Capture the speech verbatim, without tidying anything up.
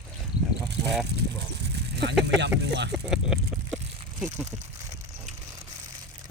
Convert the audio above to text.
มา งานยังไม่ยำเลยว่ะ